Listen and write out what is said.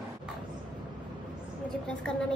मुझे प्रेस करना नहीं।